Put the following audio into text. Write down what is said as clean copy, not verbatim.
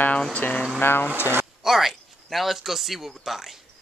Mountain, mountain. Alright, now let's go see what we buy.